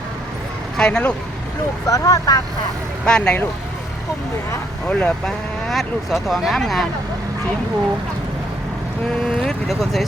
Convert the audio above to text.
ใครนะลูก ลูกสอทอตากค่ะ บ้านไหนลูก คุมเหนือ โอ้เหรอป้าดลูกสอทองามงามสีชมพูปื๊ดมีแต่คนส